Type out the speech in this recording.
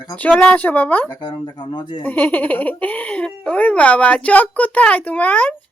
চলে আসো বাবা। দেখাও, দেখাও নজে। ওই বাবা, চোখ কোথায় তোমার?